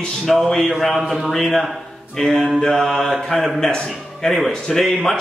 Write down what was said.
Snowy around the marina and kind of messy. Anyways, today much